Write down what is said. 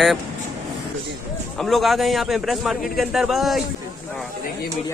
हम लोग आ गए यहाँ पे एम्प्रेस मार्केट के अंदर भाई। हाँ।